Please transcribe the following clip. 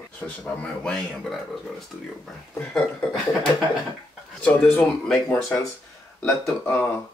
Especially if I might Wayne, but I let's go to the studio, bro. So this will make more sense. Let the.